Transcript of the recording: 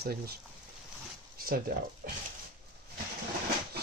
Things sent out.